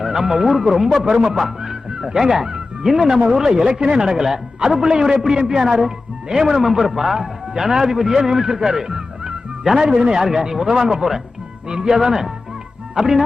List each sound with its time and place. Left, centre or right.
0.0 s a man's voice: centre
3.5 s a man's voice: right